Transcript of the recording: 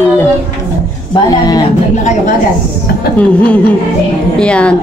Bala, binablag na kayo kagad. Yan.